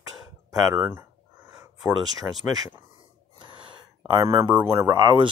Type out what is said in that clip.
pattern for this transmission. I remember whenever I was